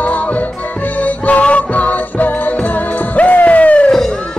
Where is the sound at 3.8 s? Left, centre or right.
Centre.